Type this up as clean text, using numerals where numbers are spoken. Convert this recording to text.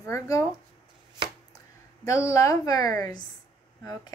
Virgo. The Lovers. Okay.